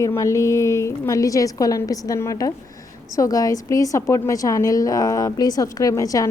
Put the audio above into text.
మీరు మళ్ళీ మళ్ళీ చేసుకోవాలనిపిస్తుంది అనమాట. So guys, please support my channel, please subscribe my channel.